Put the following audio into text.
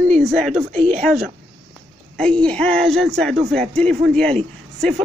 نساعدو في اي حاجة، اي حاجة نساعدو فيها. التليفون ديالي.